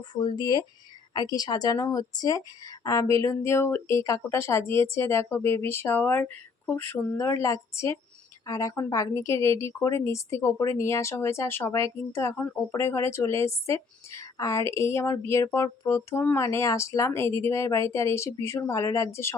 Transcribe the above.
ফুল দিয়ে আর কি সাজানো হচ্ছে। বেলুন দিয়েও এই কাকুটা সাজিয়েছে। দেখো বেবি শাওয়ার খুব সুন্দর লাগছে। আর এখন ভাগ্নিকে রেডি করে নিচ থেকে ওপরে নিয়ে আসা হয়েছে। আর সবাই কিন্তু এখন ওপরে ঘরে চলে এসছে। আর এই আমার বিয়ের পর প্রথম মানে আসলাম এই দিদিভাইয়ের বাড়িতে, আর এসে ভীষণ ভালো লাগছে।